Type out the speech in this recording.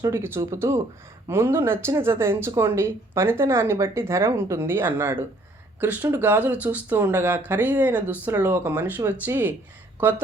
కృష్ణుడికి చూపుతూ, ముందు నచ్చిన జత ఎంచుకోండి, పనితనాన్ని బట్టి ధర ఉంటుంది అన్నాడు. కృష్ణుడు గాజులు చూస్తూ ఉండగా ఖరీదైన దుస్తులలో ఒక మనిషి వచ్చి కొత్త